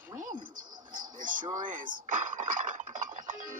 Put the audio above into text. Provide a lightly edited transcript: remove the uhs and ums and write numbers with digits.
Wind. There sure is.